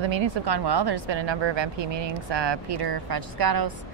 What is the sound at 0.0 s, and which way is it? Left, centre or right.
Speech, right.